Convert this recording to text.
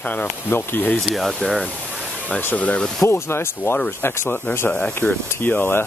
Kind of milky, hazy out there and nice over there. But the pool was nice. The water was excellent. There's an Acura TLS.